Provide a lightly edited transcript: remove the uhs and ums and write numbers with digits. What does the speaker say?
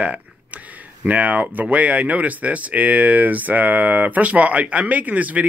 That. Now, the way I notice this is, first of all, I'm making this video.